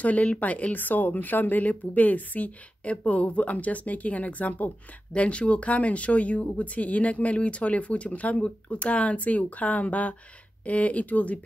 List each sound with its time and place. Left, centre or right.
0.0 s speech: left